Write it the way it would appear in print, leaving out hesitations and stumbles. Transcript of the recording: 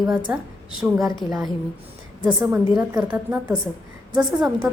देवाचा शृंगार केला आहे मी. जसं मंदिरात करतात ना तसं, जसं जमतं.